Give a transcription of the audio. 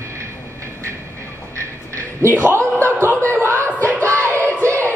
日本の米は世界一。